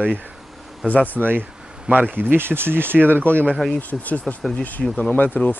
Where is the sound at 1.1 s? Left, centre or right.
Right.